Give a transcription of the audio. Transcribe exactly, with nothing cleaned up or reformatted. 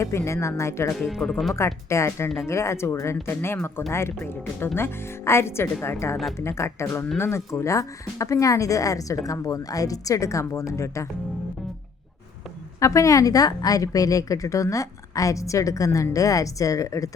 പിന്നെ നന്നായിട്ട് ഇളക്കി കൊടുക്കുമ്പോൾ കട്ടയായിട്ടുണ്ടെങ്കിൽ ആ ചൂടിന് തന്നെ നമുക്കൊന്ന് അരിപ്പയിലിട്ടിട്ടൊന്ന് അരിച്ചെടുക്കാം കേട്ടോ. എന്നാൽ പിന്നെ കട്ടകളൊന്നും നിൽക്കില്ല. അപ്പം ഞാനിത് അരച്ചെടുക്കാൻ പോകുന്നു അരിച്ചെടുക്കാൻ പോകുന്നുണ്ട് കേട്ടോ. അപ്പം ഞാനിത് അരിപ്പയിലേക്ക് ഇട്ടിട്ടൊന്ന് അരിച്ചെടുക്കുന്നുണ്ട്. അരിച്ചെടുത്ത.